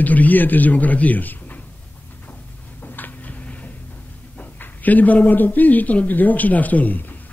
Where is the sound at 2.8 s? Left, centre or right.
Left.